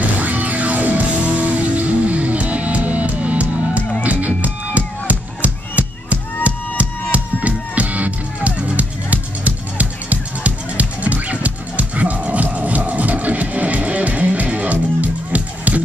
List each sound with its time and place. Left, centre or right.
0.2 s music: right